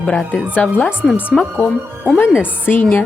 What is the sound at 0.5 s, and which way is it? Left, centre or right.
Speech, left.